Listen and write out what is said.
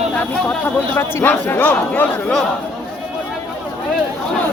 আমি কথা বলতে পারছি না।